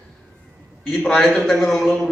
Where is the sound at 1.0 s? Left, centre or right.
Centre.